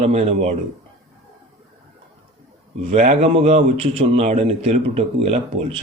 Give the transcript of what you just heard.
వాడు వేగముగా వచ్చుచున్నాడని తెలుపుటకు ఇలా పోల్చు.